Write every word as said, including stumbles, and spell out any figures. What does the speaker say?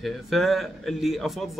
فاللي أفضل.